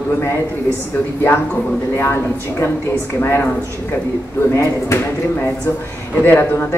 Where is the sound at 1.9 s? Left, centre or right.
Left.